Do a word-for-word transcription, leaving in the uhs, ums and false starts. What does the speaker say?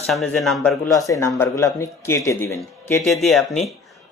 সামনে যে নাম্বারগুলো আছে, এই নাম্বারগুলো আপনি কেটে দিবেন। কেটে দিয়ে আপনি